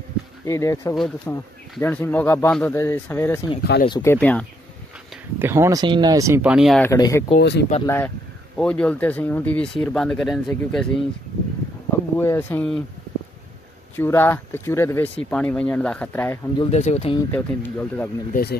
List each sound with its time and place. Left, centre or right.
0.5 s speech: centre
5.4 s speech: centre
6.9 s speech: centre
7.3 s speech: left
7.8 s speech: centre
12.2 s speech: centre
13.9 s speech: centre
16.7 s speech: left
17.3 s speech: centre
18.3 s speech: left